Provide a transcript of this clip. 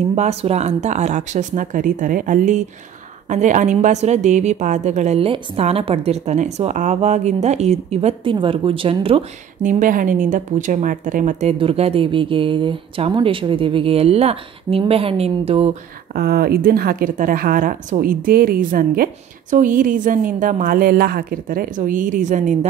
ನಿಂಬಾಸುರ ಅಂತ ಆ ರಾಕ್ಷಸನ ಕರೀತಾರೆ. ಅಲ್ಲಿ ಅಂದರೆ ಆ ನಿಂಬಾಸುರ ದೇವಿ ಪಾದಗಳಲ್ಲೇ ಸ್ಥಾನ ಪಡೆದಿರ್ತಾನೆ. ಸೊ ಆವಾಗಿಂದ ಇವತ್ತಿನವರೆಗೂ ಜನರು ನಿಂಬೆಹಣ್ಣಿನಿಂದ ಪೂಜೆ ಮಾಡ್ತಾರೆ. ಮತ್ತು ದುರ್ಗಾದೇವಿಗೆ, ಚಾಮುಂಡೇಶ್ವರಿ ದೇವಿಗೆ ಎಲ್ಲ ನಿಂಬೆಹಣ್ಣಿಂದು ಇದನ್ನು ಹಾಕಿರ್ತಾರೆ ಹಾರ. ಸೊ ಇದೇ ರೀಸನ್ಗೆ, ಸೊ ಈ ರೀಸನ್ನಿಂದ ಮಾಲೆ ಎಲ್ಲ ಹಾಕಿರ್ತಾರೆ. ಸೊ ಈ ರೀಸನ್ನಿಂದ.